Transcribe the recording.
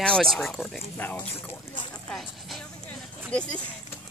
Now it's recording. Now it's recording. Okay. This is.